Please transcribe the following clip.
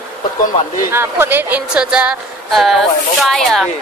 撥均勻啲。 Put it into the dryer.